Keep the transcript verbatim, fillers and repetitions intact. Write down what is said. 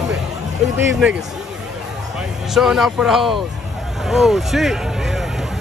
Look at these niggas. Showing out for the hoes. Oh, shit.